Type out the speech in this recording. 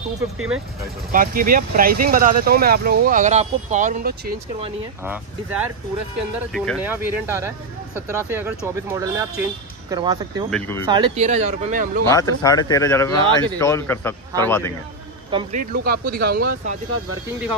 250 में। बाकी भैया प्राइसिंग बता देता हूँ मैं आप लोगों को, अगर आपको power window change करवानी है डिजायर टूरस के अंदर जो नया वेरिएंट आ रहा है 17 से अगर 24 मॉडल में आप चेंज करवा सकते हो। 13,500 रुपए में हम लोग मात्र 13,500 रुपए में इंस्टॉल करवा देंगे। कंप्लीट लुक आपको दिखाऊंगा, साथ ही साथ वर्किंग दिखाऊंगा।